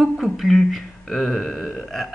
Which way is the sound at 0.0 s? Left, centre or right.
Centre.